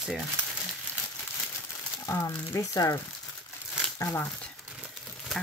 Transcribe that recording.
To reserve a lot.